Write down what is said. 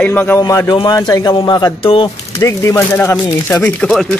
Sain man kamo maduman, sain kamo makadto, digdi man sana kami sa Bicol.